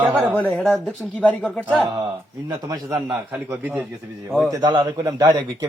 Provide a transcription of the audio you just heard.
করে বলে এটা দেখছুন কি বাড়ি ঘর করছে। হ্যাঁ, ইন্না তোমার জান না, খালি কয় বিদেশ গেছে বিদেশ। ওইতে দালারে কইলাম ডাইরেক্ট।